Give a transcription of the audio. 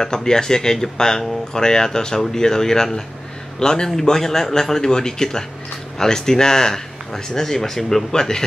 Top di Asia kayak Jepang, Korea atau Saudi atau Iran lah. Lawan yang di bawahnya levelnya di bawah dikit lah. Palestina. Palestina sih masih belum kuat ya.